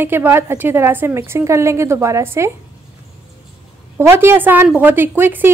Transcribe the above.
के बाद अच्छी तरह से मिक्सिंग कर लेंगे दोबारा से। बहुत ही आसान, बहुत ही क्विक सी।